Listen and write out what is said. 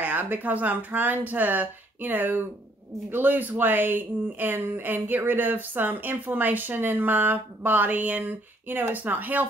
Because I'm trying to, you know, lose weight and get rid of some inflammation in my body, and, you know, it's not healthy.